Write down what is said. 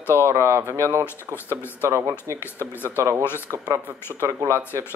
Wymiana łączników stabilizatora, łączniki stabilizatora, łożysko prawy przód, regulację.